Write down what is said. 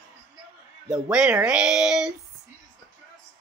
The winner is...